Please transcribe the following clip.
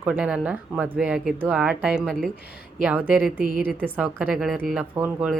ನನ್ನ ಮದುವೆಯಾಗಿದ್ದು. ಆ ಟೈಮಲ್ಲಿ ಯಾವುದೇ ರೀತಿ ಈ ರೀತಿ ಸೌಕರ್ಯಗಳಿರಲಿಲ್ಲ, ಫೋನ್ಗಳು.